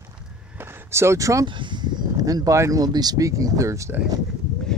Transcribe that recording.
So Trump and Biden will be speaking Thursday.